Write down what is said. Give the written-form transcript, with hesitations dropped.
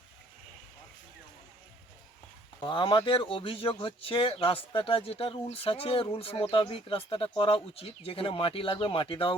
আমাদের অভিযোগ হচ্ছে রাস্তাটা যেটা রুলস আছে, রুলস মোতাবেক রাস্তাটা করা উচিত। যেখানে মাটি লাগবে মাটি দেওয়া।